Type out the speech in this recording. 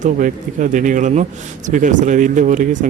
ವೈಯಕ್ತಿಕ ದೇಣಿಗೆಗಳನ್ನು ಸ್ವೀಕರಿಸಲಾಗಿದೆ. ಇಲ್ಲಿಯವರೆಗೆ.